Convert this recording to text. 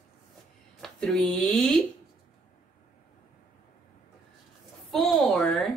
3, 4.